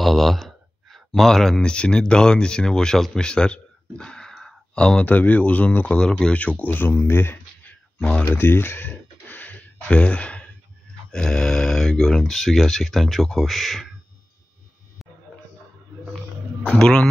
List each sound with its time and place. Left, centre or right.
0.0 s speech: centre; by 7.7 s left
8.0 s a man's voice: centre
8.4 s a sound: left
11.1 s speech: centre
16.6 s a man's voice: centre